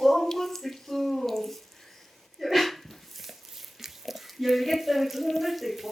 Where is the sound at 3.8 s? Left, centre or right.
Centre.